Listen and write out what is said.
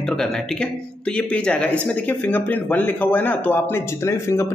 Enter करना है, ठीक है। तो ये पेज आएगा, इसमें देखिए फिंगरप्रिंट 1 लिखा हुआ है ना, तो आपने जितने भी फिंगरप्रिंट